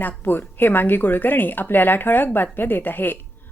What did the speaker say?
नागपूर. हेमांगी कुलकर्णी आपल्याला ठळक बातम्या देत आहे.